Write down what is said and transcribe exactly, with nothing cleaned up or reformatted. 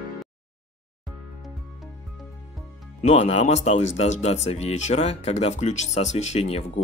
Ну а нам осталось дождаться вечера, когда включится освещение в городе.